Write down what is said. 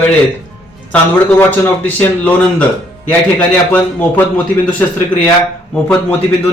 वेळेत चांदवडकर वाचन ऑप्टिशियन लोणंद या ठिकाणी आपण मोफत मोतीबिंदू शस्त्रक्रिया, मोफत मोतीबिंदू.